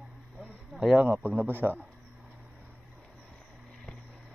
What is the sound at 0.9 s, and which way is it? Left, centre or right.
Speech, right.